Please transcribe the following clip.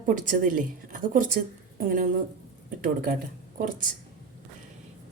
പൊടിച്ചതില്ലേ, അത് കുറച്ച് അങ്ങനെ ഒന്ന് ഇട്ട് കൊടുക്കാം കേട്ടോ, കുറച്ച്.